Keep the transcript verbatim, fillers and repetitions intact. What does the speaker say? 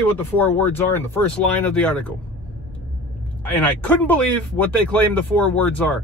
What the four words are in the first line of the article. And I couldn't believe what they claimed the four words are.